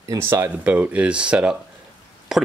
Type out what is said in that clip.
Inside the boat is set up pretty